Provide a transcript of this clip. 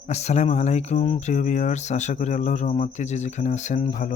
আসসালামু আলাইকুম প্রিয় ভিউয়ার্স, আশা করি আল্লাহর রহমতে যে যেখানে আছেন ভালো।